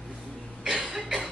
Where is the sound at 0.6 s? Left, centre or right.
Centre.